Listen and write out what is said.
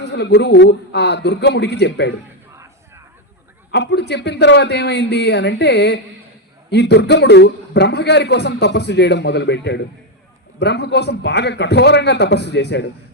గురువు ఆ దుర్గముడికి చెప్పాడు. అప్పుడు చెప్పిన తర్వాత ఏమైంది అని అంటే, ఈ దుర్గముడు బ్రహ్మగారి కోసం తపస్సు చేయడం మొదలుపెట్టాడు. బ్రహ్మ కోసం బాగా కఠోరంగా తపస్సు చేశాడు.